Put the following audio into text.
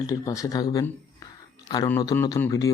চ্যানেলটির পাশে থাকবেন আরও নতুন নতুন ভিডিও।